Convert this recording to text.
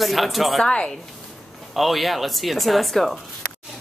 What's inside? Oh yeah, let's see inside. Okay, let's go.